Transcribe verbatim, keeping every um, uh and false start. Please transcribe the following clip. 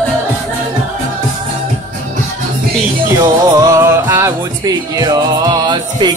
Speak your, I would speak your, speak.